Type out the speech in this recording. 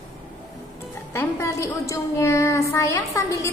Kita tempel di ujungnya. Sayang sambil.